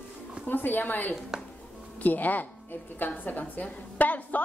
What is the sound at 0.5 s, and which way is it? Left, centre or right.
Speech, left.